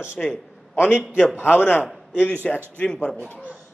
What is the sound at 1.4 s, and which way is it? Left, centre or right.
Speech, left.